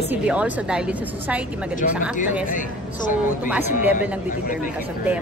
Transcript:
Also dahil din sa society, maganda siyang actress. So, tumaas yung level ng beauty derm because of them.